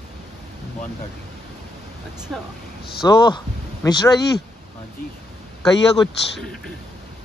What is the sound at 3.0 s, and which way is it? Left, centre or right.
A man's voice, centre.